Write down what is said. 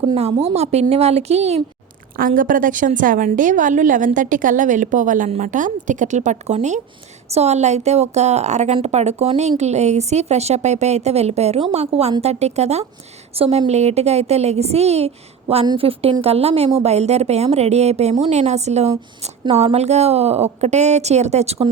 కున్నాము. మా పిన్ని వాళ్ళకి అంగప్రదక్షిణ సేవ అండి. వాళ్ళు 11:30 కల్లా వెళ్ళిపోవాలన్నమాట టికెట్లు పట్టుకొని. సో వాళ్ళు అయితే ఒక అరగంట పడుకొని ఇంక లేచి ఫ్రెష్ అప్ అయిపోయి అయితే వెళ్ళిపోయారు. మాకు 1:30 కదా, సో మేము లేట్గా అయితే లెగిసి 1:15 కల్లా మేము బయలుదేరిపోయాము, రెడీ అయిపోయాము. నేను అసలు నార్మల్గా ఒక్కటే చీర తెచ్చుకున్నాను.